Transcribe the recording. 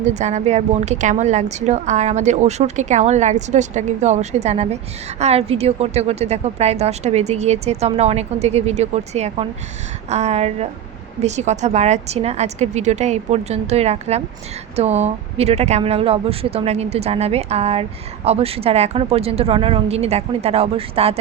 জানাবে, আর বোনকে কেমন লাগছিল আর আমাদের অসুরকে কেমন লাগছিল সেটা কিন্তু অবশ্যই জানাবে। আর ভিডিও করতে করতে দেখো প্রায় 10টা বেজে গিয়েছে, তো আমরা অনেকক্ষণ থেকে ভিডিও করছি এখন, আর বেশি কথা বাড়াচ্ছি না। আজকের ভিডিওটা এই পর্যন্তই রাখলাম। তো ভিডিওটা কেমন লাগলো অবশ্যই তোমরা কিন্তু জানাবে। আর অবশ্যই যারা এখনও পর্যন্ত রণরঙ্গিনী দেখোনি তারা অবশ্যই তাড়াতাড়ি।